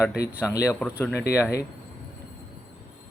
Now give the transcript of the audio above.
चांगली अपॉर्च्युनिटी आहे.